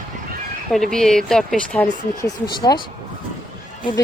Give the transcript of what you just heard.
Böyle bir 4-5 tanesini kesmişler. Burada.